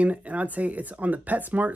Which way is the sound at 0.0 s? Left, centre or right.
Right.